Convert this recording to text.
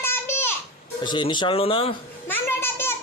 પછી નિશાળનું નામ? માંડોડા 2.